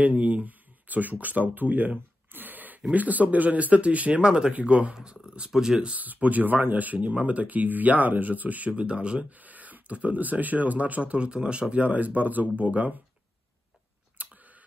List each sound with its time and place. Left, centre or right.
0.0 s speech: right
5.9 s speech: right
9.4 s speech: right
14.1 s a sound: right